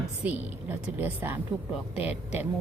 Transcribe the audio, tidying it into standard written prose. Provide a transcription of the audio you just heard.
สี่ เราจะเหลือสามทุกดอก แต่มุม